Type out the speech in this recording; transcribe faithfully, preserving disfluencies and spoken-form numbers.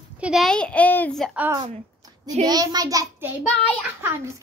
Today is um the day of my death day. Bye. I'm just